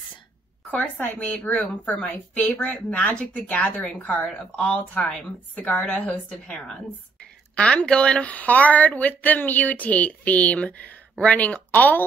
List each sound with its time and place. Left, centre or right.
0.7 s a woman's voice: centre
7.5 s a woman's voice: centre